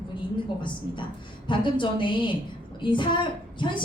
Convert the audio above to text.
부분이 있는 것 같습니다. 방금 전에 이 현실.